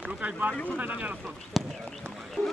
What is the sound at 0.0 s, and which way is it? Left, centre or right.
Speech, right.